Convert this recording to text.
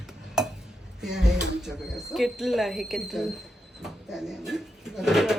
हे आहे आमच्याकडे असं. केटल आहे, केटल. त्याने आम्ही.